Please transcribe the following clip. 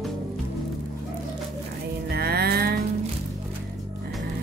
Kain ng.